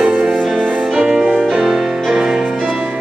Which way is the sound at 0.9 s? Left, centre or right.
Centre.